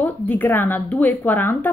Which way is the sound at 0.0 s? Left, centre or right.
Left.